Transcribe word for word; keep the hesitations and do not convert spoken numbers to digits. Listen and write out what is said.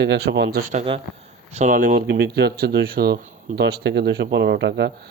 থেকে একশো পঞ্চাশ টাকা। সোনালী মুরগি বিক্রি হচ্ছে দুইশো দশ থেকে দুইশো পনেরো টাকা।